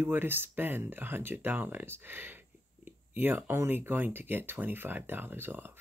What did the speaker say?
You were to spend $100, you're only going to get $25 off.